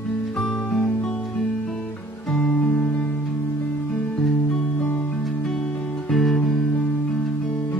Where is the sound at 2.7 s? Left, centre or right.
Left.